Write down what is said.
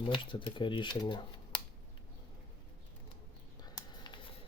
Бачите, таке рішення.